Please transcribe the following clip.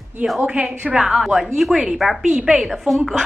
也 OK，是不是啊？我衣柜里边必备的风格。